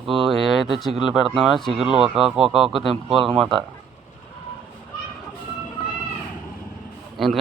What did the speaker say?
ఏవైతే చిగుళ్ళు పెడుతున్నామో చిగుళ్ళు ఒక్కొక్క ఒక్కొక్క తెంపుకోవాలన్నమాట. ఎందుకంటే.